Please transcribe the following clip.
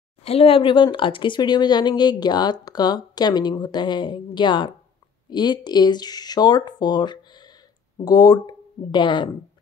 Hello everyone, आज के इस वीडियो में जानेंगे ग्यात का क्या मीनिंग होता है। ग्यात, it is short for god damn.